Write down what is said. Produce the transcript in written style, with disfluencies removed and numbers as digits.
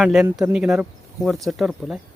आणल्यानंतर निघणार वरचं टर्पल आहे.